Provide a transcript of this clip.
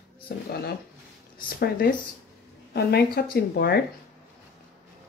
So I'm gonna spread this on my cutting board.